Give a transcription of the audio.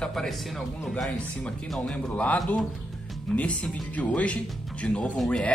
Tá aparecendo em algum lugar em cima aqui, não lembro o lado. Nesse vídeo de hoje, de novo um react.